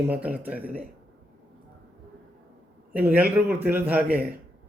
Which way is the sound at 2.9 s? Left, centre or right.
Centre.